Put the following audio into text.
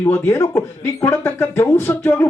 ಅದೇನೋ ನೀ ಕೊಡೋ ತನಕ ದೇವ್ರ ಸತ್ಯವಾಗ್ಲೂ.